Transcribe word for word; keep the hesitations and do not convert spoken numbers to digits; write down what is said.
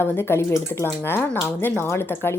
வந்து கழுவி எடுத்துக்கலாங்க. நான் வந்து நாலு தக்காளி.